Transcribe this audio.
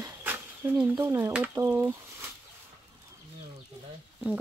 Lúc nên tu này ô tô.